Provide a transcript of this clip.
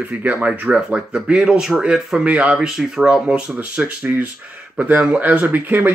If you get my drift. Like the Beatles were it for me, obviously, throughout most of the 60s. But then as I became a